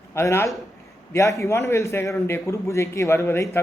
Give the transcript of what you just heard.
அதனால் தியாகி இமானுவேல் சேகரனுடைய குரு பூஜைக்கு வருவதை